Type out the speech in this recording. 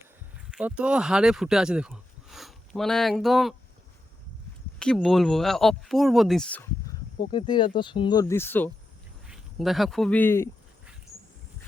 কত হারে ফুটে আছে দেখুন, মানে একদম কি বলবো, অপূর্ব দৃশ্য। প্রকৃতির এত সুন্দর দৃশ্য দেখা খুবই।